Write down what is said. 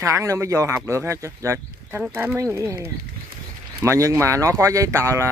Tháng nữa mới vô học được hết chứ. Rồi. Tháng 8 mới nghỉ hè. Mà nhưng mà nó có giấy tờ là.